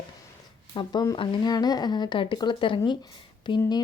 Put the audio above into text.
അപ്പം അങ്ങനെയാണ് കാട്ടിക്കുളത്തിറങ്ങി. പിന്നെ.